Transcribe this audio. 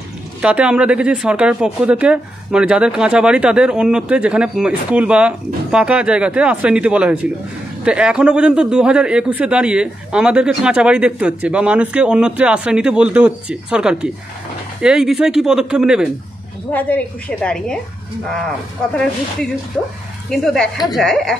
তাতে আমরা দেখেছি সরকারের পক্ষ থেকে মানে যাদের কাঁচা বাড়ি তাদের অন্যত্র যেখানে স্কুল বা পাকা জায়গাতে আশ্রয় নিতে বলা হয়েছিল। তো এখনও পর্যন্ত 2021-এ দাঁড়িয়ে আমাদেরকে কাঁচা বাড়ি দেখতে হচ্ছে বা মানুষকে অন্যত্র আশ্রয় নিতে বলতে হচ্ছে সরকারকে। এই বিষয়ে কি পদক্ষেপ নেবেন? 2021-এ দাঁড়িয়ে কথাটা যুক্তিযুক্ত, কিন্তু দেখা যায়।